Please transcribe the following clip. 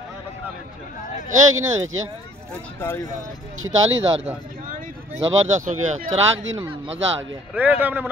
ये किन्ने दे बेचे? 46,000 दा। जबरदस्त हो गया, चिराग दिन मजा आ गया। रेट हमने।